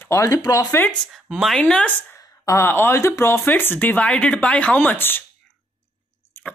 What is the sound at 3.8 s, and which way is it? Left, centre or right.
Speech, centre.